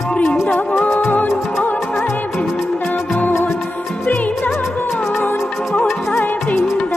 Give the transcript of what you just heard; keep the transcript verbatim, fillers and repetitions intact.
বৃন্দাবন কোথায় বৃন্দাবন, বৃন্দাবন কোথায় বৃন্দাবন।